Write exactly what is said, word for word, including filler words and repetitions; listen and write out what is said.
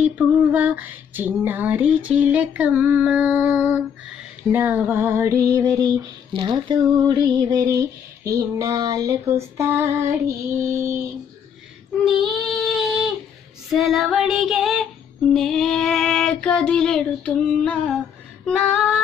పువ్వా చిన్నారి చిలకమ్మ, నా వాడు ఎవరి నా తోడు ఎవరి ఇన్నాళ్ళకొస్తాడి. నీ సెలవడిగే నే కదిలెడుతున్నా నా.